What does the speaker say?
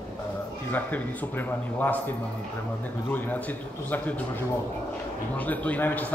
Ti zahtevi nisu prema ni vlastima, ni prema nekoj drugoj generaciji, to su zahtevi prema životu. I možda je to i najveća